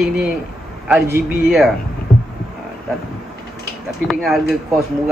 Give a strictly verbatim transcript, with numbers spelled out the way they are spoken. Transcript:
Ni R G B lah. Ha, tapi dengan harga kos murah.